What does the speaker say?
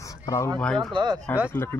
राहुल भाई लकड़ी।